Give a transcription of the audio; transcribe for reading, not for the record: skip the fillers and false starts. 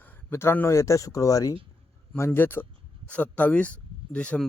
मित्रांनो, येत्या शुक्रवारी म्हणजेच 27 डिसेंबर.